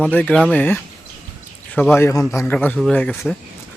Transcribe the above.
আমাদের গ্রামে সবাই এখন ধান কাটা শুরু হয়ে গেছে।